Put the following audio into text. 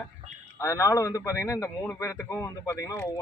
அதனால் வந்து பார்த்திங்கன்னா இந்த 3 பேர்த்துக்கும் வந்து பார்த்திங்கன்னா ஒவ்வொரு.